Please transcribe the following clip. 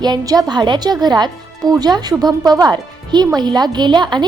यांच्या भाड्याच्या घरात पूजा शुभम पवार ही महिला गेल्या अनेक